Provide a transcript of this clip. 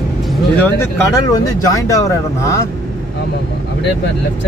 இது வந்து கடல் வந்து ஜாயிண்ட் ஆகிற இடம்னா. ஆமாம் ஆமாம், அப்படியே இப்போ லெஃப்ட்.